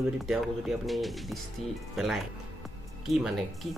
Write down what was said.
যদি তেওঁক যদি আপুনি দৃষ্টি পেলায়, কি মানে কি?